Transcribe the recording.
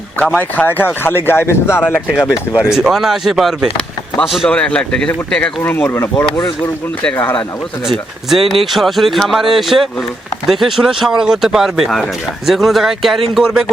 কামাই খায় খায় খালি গায়ে বেচতে তো 2.5 লাখ টাকা বেচতে পারবে। অনায়াসে পারবে। বাছুরটা আবার 1 লাখ টাকা, এসব টাকা কোনো মরবে না। বড় বড় গরু কোনো টাকা হারায় না, বুঝছো কাকা? যেই নিক সরাসরি খামারে এসে দেখে শুনে সংগ্রহ করতে পারবে। হ্যাঁ কাকা। যে কোনো জায়গায় ক্যারিং করবে।